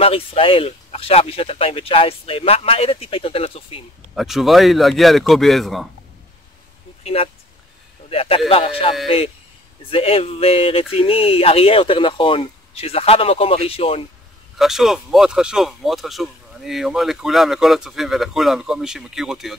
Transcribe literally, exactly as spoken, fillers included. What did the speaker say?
ישראל, עכשיו לשנת אלפיים ותשע עשרה, מה, מה, איזה טיפ היית נותן לצופים? התשובה היא להגיע לקובי עזרא. מבחינת, אתה יודע, אתה כבר עכשיו זאב רציני, אריה יותר נכון, שזכה במקום הראשון. חשוב, מאוד חשוב, מאוד חשוב. אני אומר לכולם, לכל הצופים ולכולם, לכל מי שמכיר אותי.